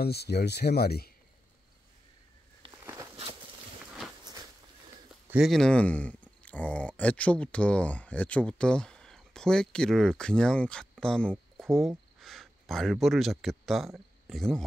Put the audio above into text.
13마리. 그 얘기는 애초부터 포획기를 그냥 갖다 놓고 말벌을 잡겠다, 이거는.